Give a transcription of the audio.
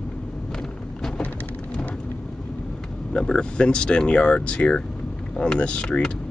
Number of fenced-in yards here on this street.